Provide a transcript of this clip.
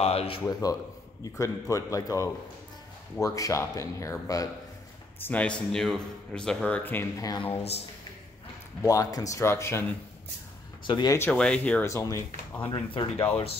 With a, you couldn't put like a workshop in here, but it's nice and new. There's the hurricane panels, block construction. So the HOA here is only $130.